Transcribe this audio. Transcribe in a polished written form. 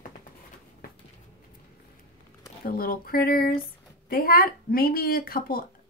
The little critters. They had maybe a couple